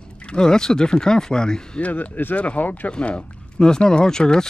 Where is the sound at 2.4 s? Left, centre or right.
Left.